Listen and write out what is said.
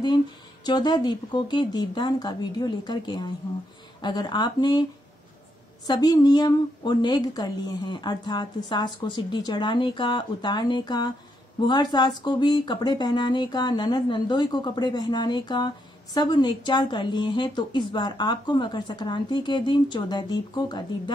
दिन 14 दीपकों के दीपदान का वीडियो लेकर के आई हूँ। अगर आपने सभी नियम और नेग कर लिए हैं, अर्थात सास को सीढ़ी चढ़ाने का, उतारने का, बुहार सास को भी कपड़े पहनाने का, ननद नंदोई को कपड़े पहनाने का, सब नेकचार कर लिए हैं, तो इस बार आपको मकर संक्रांति के दिन 14 दीपकों का दीपदान।